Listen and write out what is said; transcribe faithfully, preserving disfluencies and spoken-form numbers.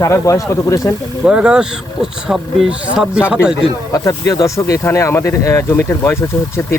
চারার বয়স কত করেছেন? বয়স ছাব্বিশ ছাব্বিশ সাতাশ দিন। অর্থাৎ প্রিয় দর্শক, এখানে আমাদের আহ, জমিটার বয়স হচ্ছে হচ্ছে।